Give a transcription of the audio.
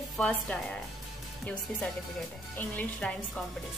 First आया है। ये उसकी सर्टिफिकेट है, English rhymes competition.